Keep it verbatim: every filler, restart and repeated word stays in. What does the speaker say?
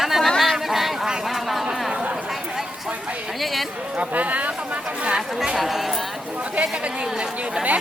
มามามามามามามา ยายเอ็น ครับผม เข้ามาเข้ามา สาธุสาธุ ประเภทจะก็ยืนเลยยืนแม่